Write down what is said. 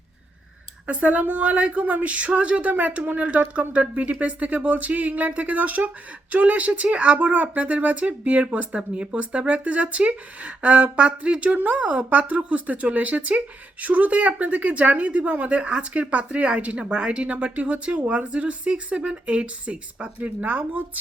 আসসালামু আলাইকুম, আমি সহযোগিতা matrimonial.com.bd page থেকে বলছি, ইংল্যান্ড থেকে। দর্শক, চলে এসেছি আবারও আপনাদের মাঝে বিয়ের প্রস্তাব নিয়ে। প্রস্তাব রাখতে যাচ্ছি পাত্রীর জন্য, পাত্র খুঁজতে চলে এসেছি। শুরুতেই আপনাদেরকে জানিয়ে দিব আমাদের আজকের পাত্রীর ID number. ID নাম্বারটি হচ্ছে 106786। পাত্রীর নাম হচ্ছে